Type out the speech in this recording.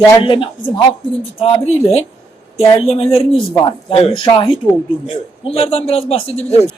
Derleme, bizim halk bilimci tabiriyle derlemeleriniz var. Yani müşahit olduğunuz. Evet. Bunlardan biraz bahsedebilir misiniz?